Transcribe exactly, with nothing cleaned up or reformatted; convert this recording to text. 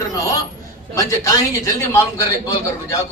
में हो म्हणजे काहे की जल्दी मालूम कर बोल कर जाओ।